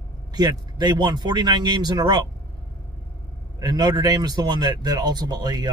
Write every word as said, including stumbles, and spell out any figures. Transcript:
He had, they won forty-nine games in a row. And Notre Dame is the one that, that ultimately uh,